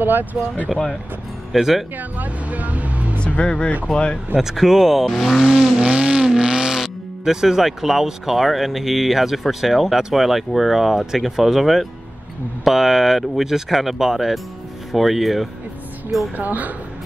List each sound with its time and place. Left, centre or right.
0.0 s speech: right
1.5 s speech: centre
2.0 s vehicle: right
3.3 s speech: left
4.4 s speech: centre
5.4 s speech: centre
5.8 s vehicle: right
6.2 s speech: centre
16.3 s speech: right